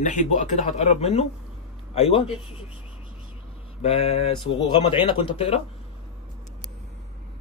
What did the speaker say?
ناحية بقك كده هتقرب منه. أيوه بس، وغمض عينك وانت بتقرا.